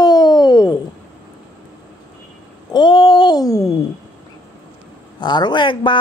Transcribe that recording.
ও। আরও একবার।